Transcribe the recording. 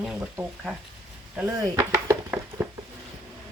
ยังบ่ตกค่ะ ก็เลย